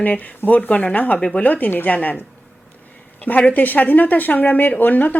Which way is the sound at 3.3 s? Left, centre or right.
Left.